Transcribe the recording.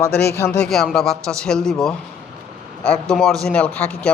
আমাদের এখান থেকে আমরা বাচ্চা সেল দিব, একদম অরিজিনাল খাকি।